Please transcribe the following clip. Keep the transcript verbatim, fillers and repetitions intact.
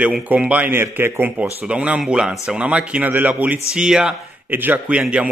Un combiner che è composto da un'ambulanza, una macchina della polizia e già qui andiamo.